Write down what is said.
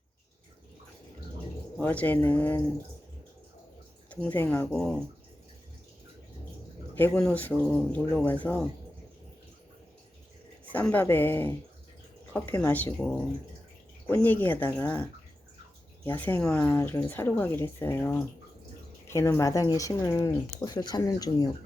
어제는 동생하고 백운호수 놀러 가서 쌈밥에 커피 마시고 꽃 얘기하다가 야생화를 사러 가기로 했어요. 걔는 마당에 심을 꽃을 찾는 중이었고.